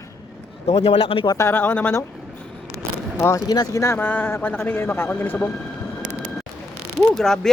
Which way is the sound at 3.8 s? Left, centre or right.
Left.